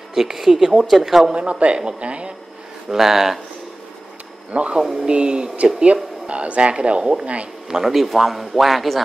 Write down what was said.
Thì khi cái hút chân không ấy nó tệ một cái là nó không đi trực tiếp ra cái đầu hút ngay mà nó đi vòng qua cái.